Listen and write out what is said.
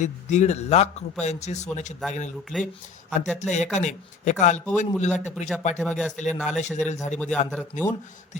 1.5 लाख रुपयांचे सोन्याचे दागिने लुटले आणि त्यातल्या एकाने एका अल्पवयीन मुलीला टपरीच्या पाठीमागे असलेल्या नाल्या शेजारील झाडीमध्ये अंधारात नेऊन.